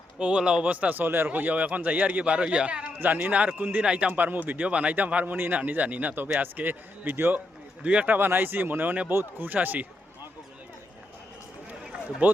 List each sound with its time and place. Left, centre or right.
0.2 s speech: centre
3.8 s speech: centre
4.1 s speech: right
12.2 s speech: right